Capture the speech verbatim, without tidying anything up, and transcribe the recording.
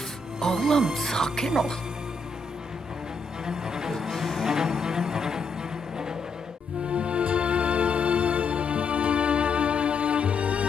Oğlum sakin ol.